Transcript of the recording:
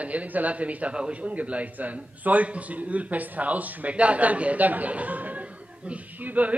Heringssalat, für mich darf er ruhig ungebleicht sein. Sollten Sie die Ölpest herausschmecken? Ja, danke, danke. Ich überhöre.